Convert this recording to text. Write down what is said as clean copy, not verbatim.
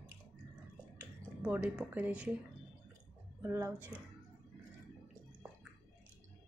ବଡ଼ି ପକେଇ ଦେଇଛି, ଭଲ ଲାଗୁଛି।